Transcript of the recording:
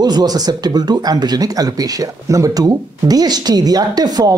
Those who are susceptible to androgenic alopecia. Number two, DHT, the active form